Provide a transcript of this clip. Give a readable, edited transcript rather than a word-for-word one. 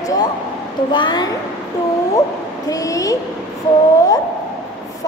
तो 1 2 3 4।